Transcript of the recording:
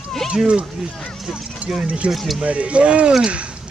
ཇུ་ཡོ་ནི་ཤོ་ཅི་མ་རེད་ཡ།